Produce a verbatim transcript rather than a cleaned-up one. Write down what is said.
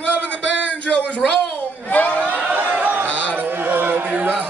Loving the banjo is wrong. I don't wanna be right.